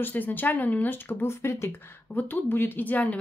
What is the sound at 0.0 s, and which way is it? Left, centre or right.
Speech, left.